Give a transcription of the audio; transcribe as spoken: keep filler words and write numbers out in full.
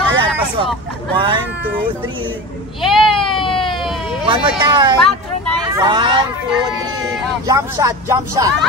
Ayan, pasok. One, two, three. Yay! One more time. Patronize. One, two, three. Jump shot, jump shot.